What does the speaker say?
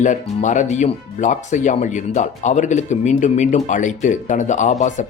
சிலர் மறதியும் பிளாக் செய்யாமல் இருந்தால் அவர்களுக்கு மீண்டும் மீண்டும் அழைத்து தனது ஆபாச.